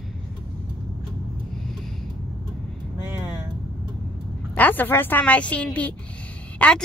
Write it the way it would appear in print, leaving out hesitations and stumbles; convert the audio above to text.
Man. That's the first time I've seen people.